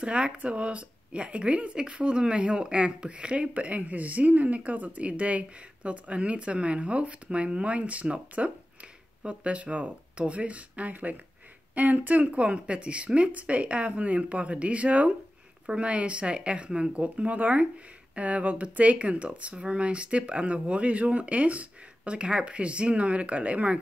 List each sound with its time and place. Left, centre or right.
0.0 s speech: right